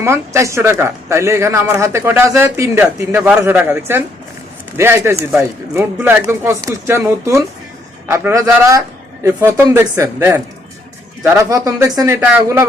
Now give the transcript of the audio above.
কেমন? 400 টাকা। তাইলে এখানে আমার হাতে কয়টা আছে? তিনটা, তিনটা 1200 টাকা। দেখছেন, দেখাইতেছি ভাই, নোটগুলো একদম কচকুচা নতুন। আপনারা যারা এই প্রথম দেখছেন, দেন যারা প্রথম দেখছেন এই টাকাগুলো।